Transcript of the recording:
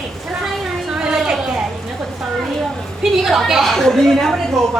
ใช่ไง ใช่แล้วแก่ๆอีกนะกว่าจะฟังรู้เรื่อง พี่นี้ก็เหรอแก่ โอ้ดีนะไม่ได้โทรไป